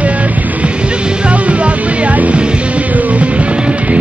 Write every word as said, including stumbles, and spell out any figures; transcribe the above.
It's just so lovely I miss you.